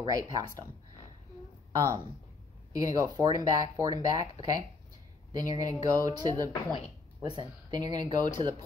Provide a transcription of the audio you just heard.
Right past them. You're going to go forward and back, forward and back, okay? Then you're going to go to the point. Listen, then you're going to go to the